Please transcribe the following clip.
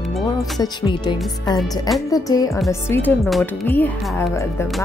More of such meetings. And to end the day on a sweeter note, we have the